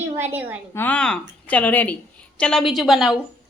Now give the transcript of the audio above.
દેવાની. હા, ચલો રેડી. ચલો, બીજું બનાવું.